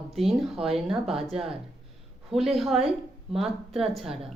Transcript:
দিন হয় না বাজার, হলে হয় মাত্রা ছাড়া।